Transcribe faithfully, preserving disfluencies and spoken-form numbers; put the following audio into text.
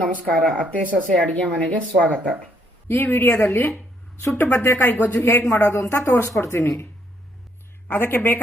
ನಮಸ್ಕಾರ. ಅತ್ತೆ ಸೊಸೆ ಅಡುಗೆ ಮನೆಗೆ ಸ್ವಾಗತ. ಈ ವಿಡಿಯೋದಲ್ಲಿ ಸುಟ್ಟು ಬದನೆಕಾಯಿ ಗೊಜ್ಜು ಹೇಗೆ ಮಾಡೋದು ಅಂತ ತೋರಿಸ್ಕೊಡ್ತೀನಿ. ಅದಕ್ಕೆ ಬೇಕಾ.